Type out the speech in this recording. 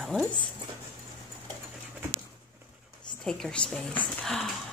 Let's take her space.